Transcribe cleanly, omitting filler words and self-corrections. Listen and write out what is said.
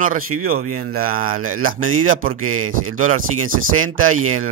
No recibió bien las medidas porque el dólar sigue en 60 y el